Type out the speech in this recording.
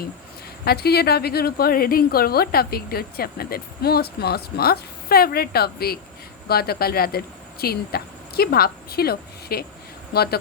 আজকে যে টপিকের উপর রিডিং করব, টপিকটি হচ্ছে আপনাদের most most most favourite topic, গতকাল রাতের চিন্তা। কি ভাবছিল সে গত।